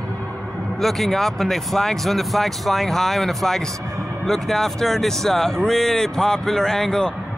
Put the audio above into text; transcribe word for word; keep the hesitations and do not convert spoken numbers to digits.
Looking up and the flags, when the flag's flying high, when the flag is looked after. This is a really popular angle.